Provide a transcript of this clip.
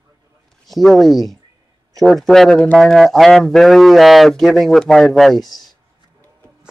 Healy. George Brett at a 9. I am very giving with my advice.